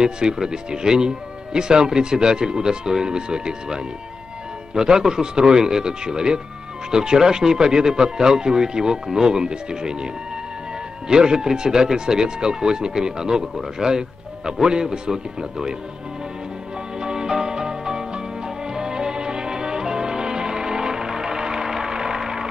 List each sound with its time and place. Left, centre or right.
0.0 s speech: right
11.1 s speech: right
17.0 s music: right